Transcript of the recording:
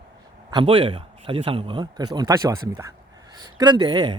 안 보여요, 사진상으로. 그래서 오늘 다시 왔습니다. 그런데